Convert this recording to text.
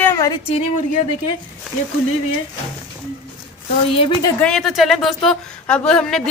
हमारी चीनी मुर्गियाँ देखें, ये खुली हुई है, तो ये भी ढक गई है। तो चलें दोस्तों, अब हमने।